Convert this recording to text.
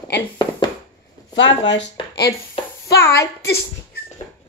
And 5 ice and 5 discs.